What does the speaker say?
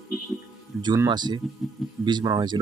June মাসে বীজ বোনা হয়েছিল।